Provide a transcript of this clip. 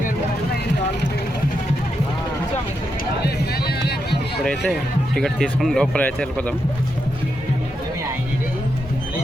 ఇప్పుడైతే టికెట్ తీసుకుని లోపల అయితే వెళ్ళిపోదాం.